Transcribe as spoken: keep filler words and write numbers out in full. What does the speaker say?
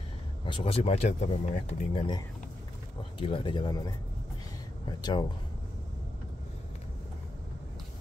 Nggak suka sih macet, tapi memang ya Kuningan ya. Wah gila deh jalanannya, kacau.